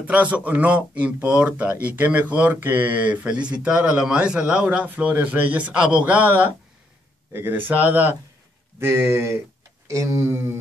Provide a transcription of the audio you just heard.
Retraso no importa. Y qué mejor que felicitar a la maestra Laura Flores Reyes, abogada, egresada en